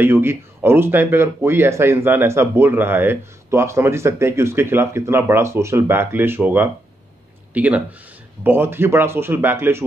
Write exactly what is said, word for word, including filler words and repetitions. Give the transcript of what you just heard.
होगी। और उस टाइम पे अगर कोई ऐसा इंसान ऐसा बोल रहा है तो आप समझ ही सकते हैं कि उसके खिलाफ कितना बड़ा सोशल बैकलैश होगा, ठीक है ना, बहुत ही बड़ा सोशल बैकलैश।